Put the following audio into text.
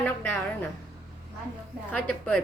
นอกดาวน์แล้วนะ บ้านยกดาว เขาจะเปิด